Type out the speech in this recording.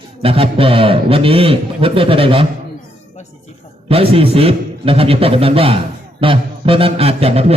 นะครับ ก็วันนี้งบได้เท่าใดก่อ 140 นะครับ อย่างป้อกำนันว่าเนาะ เพราะนั้นอาจจะบ่ถ้วน